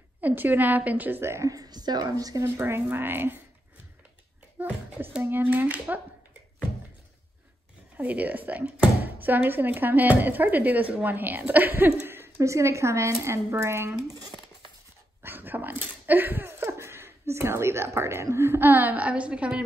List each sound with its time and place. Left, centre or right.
0.2 s a woman's voice: right
1.2 s speech: right
2.1 s speech: right
2.4 s speech: right
5.4 s a woman's voice: right
8.0 s a woman's voice: right
12.4 s a woman's voice: right
15.2 s speech: right; by 19.6 s centre